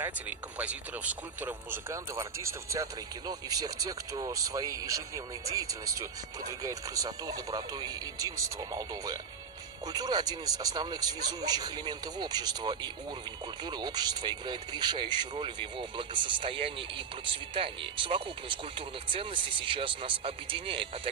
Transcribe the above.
Композиторов, скульпторов, музыкантов, артистов театра и кино и всех тех, кто своей ежедневной деятельностью продвигает красоту, доброту и единство Молдовы. Культура – один из основных связующих элементов общества, и уровень культуры общества играет решающую роль в его благосостоянии и процветании. Совокупность культурных ценностей сейчас нас объединяет, а